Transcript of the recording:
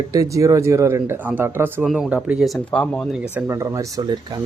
8002 அந்த அட்ரஸ் வந்து உங்களோட அப்ளிகேஷன் ஃபார்மை வந்து நீங்கள் சென்ட் பண்ணுற மாதிரி சொல்லியிருக்காங்க.